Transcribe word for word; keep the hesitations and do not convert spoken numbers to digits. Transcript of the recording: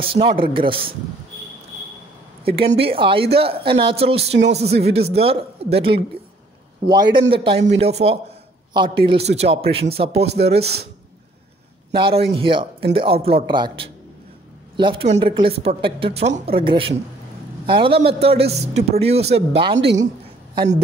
Does not regress. It can be either a natural stenosis if it is there, that will widen the time window for arterial switch operation. Suppose there is narrowing here in the outflow tract. Left ventricle is protected from regression. Another method is to produce a banding and